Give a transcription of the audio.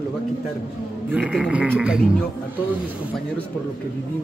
Lo va a quitar. Yo le tengo mucho cariño a todos mis compañeros por lo que vivimos.